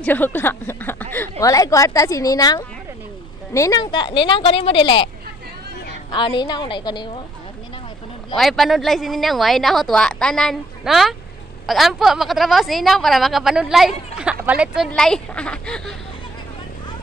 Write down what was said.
Joke lang. Walay kwarta si Ninang. Ninang ta, Ninang ko nimo dili. Ah, Ninang walay ko nimo. Ninang ay panudlay. Way panudlay si Ninang, way nahot wa tanan, no? Pag-ampo makatrabaho si Ninang para makapanudlay. Palit sudlay.